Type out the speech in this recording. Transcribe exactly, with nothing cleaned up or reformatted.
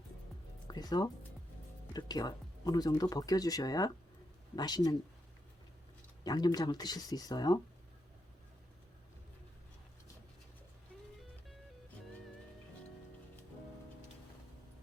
그래서 이렇게 어느 정도 벗겨주셔야 맛있는 양념장을 드실 수 있어요.